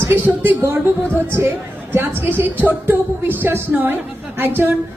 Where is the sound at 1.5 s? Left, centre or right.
Right.